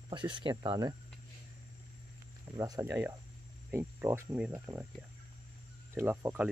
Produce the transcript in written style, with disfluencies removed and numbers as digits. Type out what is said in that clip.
Pra se esquentar, né? Abraçadinho aí, ó. Bem próximo mesmo da câmera aqui, ó. Sei lá, focalizar.